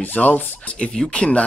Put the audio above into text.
Results. If you cannot